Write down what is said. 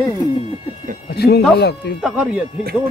A chhung kha lak tir. Taka riah theih dawn.